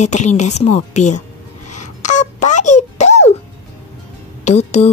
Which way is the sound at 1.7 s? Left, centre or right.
Left.